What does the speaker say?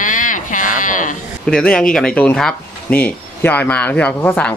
ค่ะ ครับผมก๋วยเตี๋ยวต้มยำกินกับนายตูนครับ นี่พี่ออยมาแล้วพี่ออยเขาก็สั่ง